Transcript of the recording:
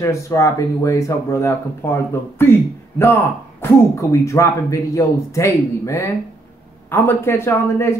Share, subscribe anyways. Help brother out. Come part of the Phenom crew, cause we dropping videos daily, man. I'ma catch y'all in the next.